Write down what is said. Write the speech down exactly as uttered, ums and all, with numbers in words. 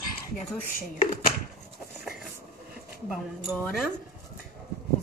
Já tô cheia. Bom, agora.